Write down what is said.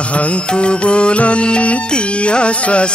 ତାହାଙ୍କୁ ବୋଲନ୍ତି ଆଶ୍ୱାସ।